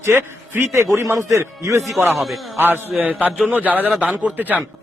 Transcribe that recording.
ফ্রিতে গরিব মানুষদের ইউএসজি করা হবে। আর তার জন্য যারা যারা দান করতে চান।